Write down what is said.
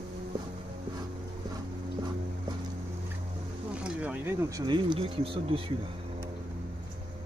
Pas entendu arriver, donc j'en ai une ou deux qui me sautent dessus là.